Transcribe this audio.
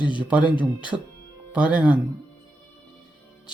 발행 중 첫 발행한.